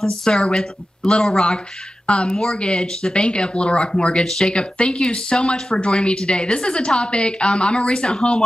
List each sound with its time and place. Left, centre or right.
0.0 s a woman's voice: centre
2.3 s a woman's voice: centre
2.6 s a woman's voice: centre
4.2 s a woman's voice: centre
4.6 s a woman's voice: left